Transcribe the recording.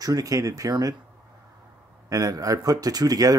Truncated pyramid. And I put the two together.